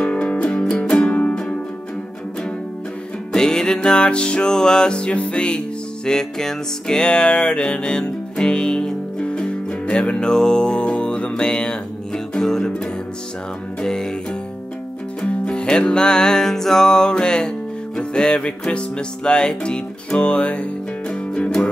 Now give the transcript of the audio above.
They did not show us your face, sick and scared and in pain. We'll never know the man you could have been someday. The headlines all red with every Christmas light deployed. The world.